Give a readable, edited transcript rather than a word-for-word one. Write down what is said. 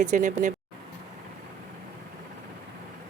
ভেজে নেব।